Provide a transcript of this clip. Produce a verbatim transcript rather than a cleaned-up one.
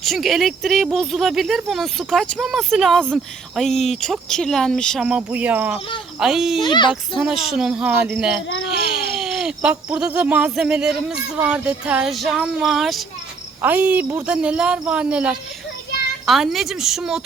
Çünkü elektriği bozulabilir bunun, su kaçmaması lazım. Ay çok kirlenmiş ama bu ya. Ay baksana şunun haline. Bak burada da malzemelerimiz var, deterjan var. Ay burada neler var neler. Anneciğim şu motor.